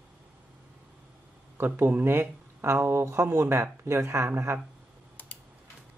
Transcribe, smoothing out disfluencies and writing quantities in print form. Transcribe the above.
กดปุ่ม next เอาข้อมูลแบบ real time นะครับ